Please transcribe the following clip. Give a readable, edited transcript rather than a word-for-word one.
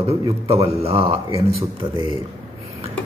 ಯುಕ್ತವಲ್ಲ ಎನಿಸುತ್ತದೆ.